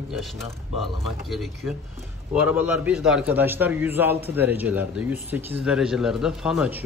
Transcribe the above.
Yaşına bağlamak gerekiyor. Bu arabalar bir de arkadaşlar 106 derecelerde, 108 derecelerde fan açıyor.